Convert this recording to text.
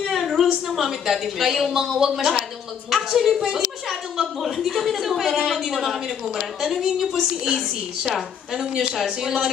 Rules ng mommy at daddy meron. Kayong mga wag masyadong magmura. Actually, pwede. Wag masyadong magmura. Hindi kami nagmumura, So, pwede magmura. hindi naman kami nagmumura. Tanungin niyo po si AC, siya. Tanong niyo siya. So yung mga